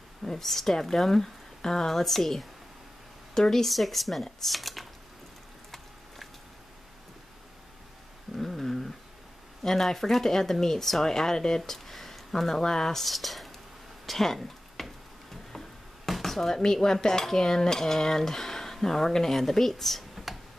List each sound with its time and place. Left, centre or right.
0.2 s dishes: centre
3.6 s speech: centre
8.4 s dog: centre
9.6 s dishes: centre
14.0 s a sound: centre
16.1 s dishes: centre